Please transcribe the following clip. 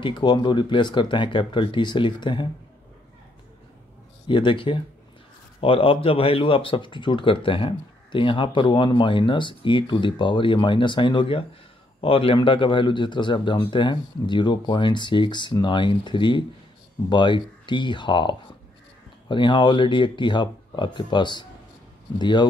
T को हम लोग रिप्लेस करते हैं, कैपिटल टी से लिखते हैं, ये देखिए। और अब जब वैल्यू आप सब्सटीट्यूट करते हैं तो यहाँ पर 1 minus e to the power, ये माइनस साइन हो गया, और लेमडा का वैल्यू जिस तरह से आप जानते हैं 0.693 by T half, और यहाँ ऑलरेडी एक टी हाफ आपके पास दिया।